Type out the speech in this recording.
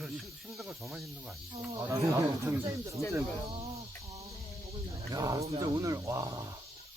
힘든 건 저만 힘든 거 아니죠? 아, 나도 엄청 힘들어. 진짜 힘들어. 야, 진짜 오늘, 와.